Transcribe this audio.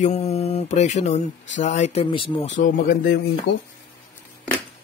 Yung presyo nun sa item mismo. So maganda yung Ingco.